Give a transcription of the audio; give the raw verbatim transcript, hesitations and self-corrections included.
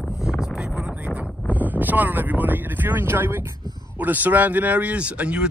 To people that need them. Shine on, everybody. And if you're in Jaywick or the surrounding areas and you would